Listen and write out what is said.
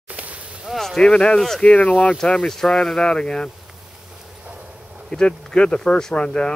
Steven hasn't skied in a long time. He's trying it out again. He did good the first run down.